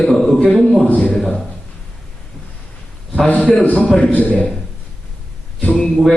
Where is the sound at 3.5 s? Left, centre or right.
Left.